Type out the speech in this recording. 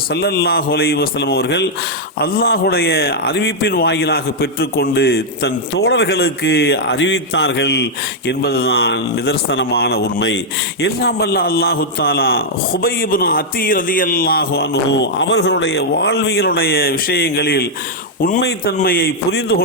ஸல்லல்லாஹு அலைஹி வஸல்லம் அவர்கள் அல்லாஹுடைய அறிவிப்பின் வாயிலாக பெற்றுக்கொண்டு தன் தோழர்களுக்கு அறிவித்தார்கள் என்பதுதான் நிதர்சனமான உண்மை. எல்லாம் வல்ல அல்லாஹு தாலா ஹுபைப் இப்னு அதி ரலியல்லாஹு அன்ஹு அவர்களுடைய வாழ்வியலுடைய விஷயங்களில் உண்மைத்தன்மையை புரிந்து.